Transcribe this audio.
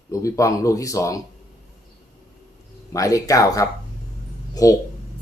ลูกปิงปองลูกที่สอง หมายเลข9ครับ 6